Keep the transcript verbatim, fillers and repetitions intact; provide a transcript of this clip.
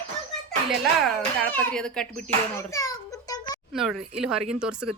ಇಲ್ಲೆಲ್ಲ ತಾಳಪತ್ರಿ ಅದು ಕಟ್ಬಿಟ್ಟಿದೇವ್ ನೋಡ್ರಿ. ನೋಡ್ರಿ, ಇಲ್ಲಿ ಹೊರಗಿನ ತೋರ್ಸಕತ್ತೀನಿ.